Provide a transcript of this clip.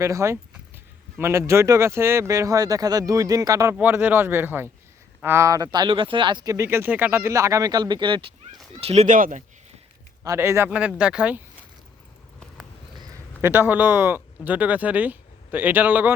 বের হয়, মানে জৈট গাছে বের হয় দেখা যায় 2 দিন কাটার পর যে রস বের হয়। আর তাইলু গাছে আজকে বিকেল থেকে কাটা দিলে আগামীকাল বিকেলে ঠিলে দেওয়া যায়। আর এই যে আপনাদের দেখাই, এটা হলো জৈট গাছেরই। তো এটার হলো।